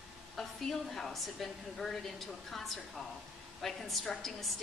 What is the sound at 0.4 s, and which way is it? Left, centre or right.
A woman's voice, centre.